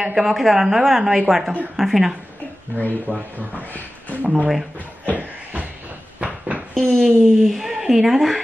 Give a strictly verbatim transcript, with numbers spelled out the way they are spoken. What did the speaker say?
Que hemos quedado a las nueve, a las nueve y cuarto, al final. Nueve y cuarto. Pues no veo. Y, y nada.